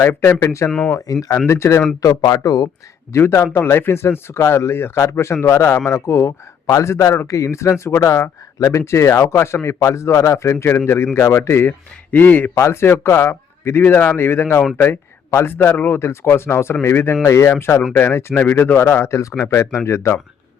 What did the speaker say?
Life time పెన్షన్ను అందించడంతో పాటు జీవితాంతం life insurance corporation ద్వారా మనకు పాలసీదారుడికి ఇన్సూరెన్స్ కూడా లభించే అవకాశం ఈ పాలసీ ద్వారా ఫ్రేమ్ చేయడం జరిగింది. కాబట్టి ఈ పాలసీ యొక్క విధి విధానాలు ఏ విధంగా ఉంటాయి, పాలసీదారులు తెలుసుకోవాల్సిన అవసరం ఏ విధంగా, ఏ అంశాలు ఉంటాయని చిన్న వీడియో ద్వారా తెలుసుకునే ప్రయత్నం చేద్దాం.